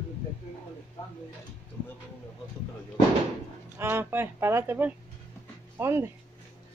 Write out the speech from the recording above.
Te estoy molestando ya. Tomemos una foto, pero yo. Ah, pues, párate pues. ¿Dónde?